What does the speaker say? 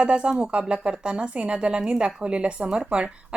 मुकाबला करताना सेनादलांनी दाखवलेलं समर्पण.